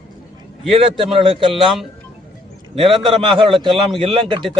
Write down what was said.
ஈழத்தமிழர்களுக்கெல்லாம் நிரந்தரமாக அவர்களுக்கெல்லாம் இல்லம் கட்டி.